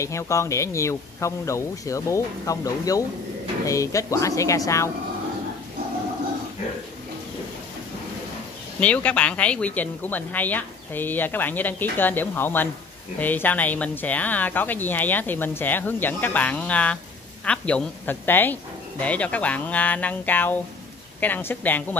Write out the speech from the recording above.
Heo con đẻ nhiều, không đủ sữa bú, không đủ vú thì kết quả sẽ ra sao? Nếu các bạn thấy quy trình của mình hay á thì các bạn nhớ đăng ký kênh để ủng hộ mình. Thì sau này mình sẽ có cái gì hay á thì mình sẽ hướng dẫn các bạn áp dụng thực tế để cho các bạn nâng cao cái năng suất đàn của mình.